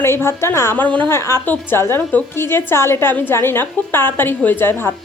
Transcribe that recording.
এই ভাতটা না আমার মনে হয় আতপ চাল, জানো তো কি যে চাল এটা আমি জানি না, খুব তাড়াতাড়ি হয়ে যায় ভাত।